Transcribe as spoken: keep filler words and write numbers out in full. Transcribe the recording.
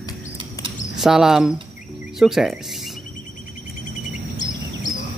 Salam sukses.